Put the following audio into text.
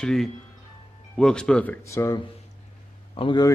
Actually works perfect. So I'm gonna go.